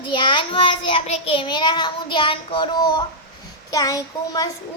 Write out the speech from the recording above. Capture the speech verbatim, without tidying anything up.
ધ્યાન વાસે આપણે કેમેરા સામું ધ્યાન કરો કે આંખોમાં શું.